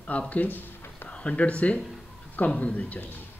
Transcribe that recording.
आपके 100 से कम होने चाहिए।